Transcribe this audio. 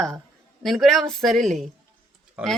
നിനക്കൊരു അവസരമില്ലേ?